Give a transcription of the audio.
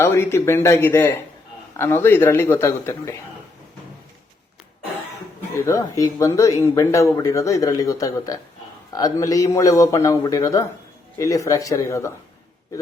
ಯಾವ ರೀತಿ ಬೆಂಡಾಗಿದೆ ಅನ್ನೋದು ಇದರಲ್ಲಿ ಗೊತ್ತಾಗುತ್ತೆ ನೋಡಿ. ಇದು ಹೀಗೆ ಬಂದು ಹಿಂಗ್ ಬೆಂಡ್ ಆಗೋಗ್ಬಿಟ್ಟಿರೋದು ಇದರಲ್ಲಿ ಗೊತ್ತಾಗುತ್ತೆ. ಆದ್ಮೇಲೆ ಈ ಮೂಳೆ ಓಪನ್ ಆಗೋಗ್ಬಿಟ್ಟಿರೋದು, ಇಲ್ಲಿ ಫ್ರ್ಯಾಕ್ಚರ್ ಇರೋದು. ಇದು.